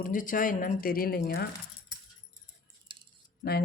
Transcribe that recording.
புரிஞ்சிச்சா என்னன்னு தெரியலைங்க. நான்.